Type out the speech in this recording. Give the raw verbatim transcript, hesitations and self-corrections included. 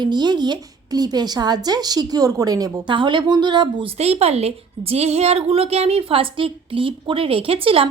নিয়ে গিয়ে ক্লিপের সাহায্যে সিকিওর করে নেব। তাহলে বন্ধুরা, বুঝতেই পারলে যে হেয়ারগুলোকে আমি ফার্স্টে ক্লিপ করে রেখেছিলাম।